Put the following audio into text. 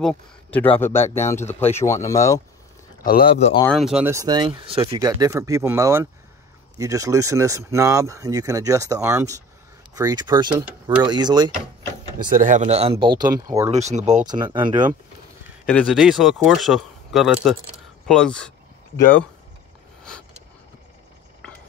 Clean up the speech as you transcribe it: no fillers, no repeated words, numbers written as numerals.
To drop it back down to the place you're wanting to mow. I love the arms on this thing, so if you got different people mowing, you just loosen this knob and you can adjust the arms for each person real easily instead of having to unbolt them or loosen the bolts and undo them. It is a diesel, of course, so gotta let the plugs go.